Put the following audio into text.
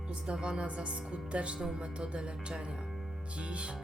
Uznawana za skuteczną metodę leczenia. Dziś.